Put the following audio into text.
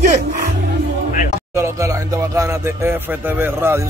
Lo que la gente bacana de FTV Radio.